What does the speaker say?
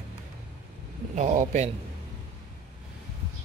No open.